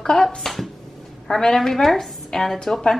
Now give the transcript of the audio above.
Cups, Hermit in reverse, and the Two of Pentacles.